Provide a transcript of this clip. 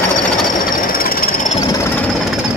(no speech)